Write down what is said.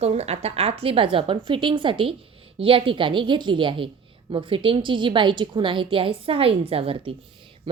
करून आता आतली बाजू आपण फिटिंगसाठी या ठिकाणी घेतलेली आहे. मग फिटिंगची जी बाहीची खूण आहे ती आहे 6 इंचावरती.